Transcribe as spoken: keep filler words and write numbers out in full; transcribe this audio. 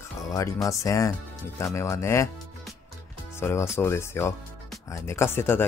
変わりません。見た目はね。それはそうですよ。はい、寝かせただ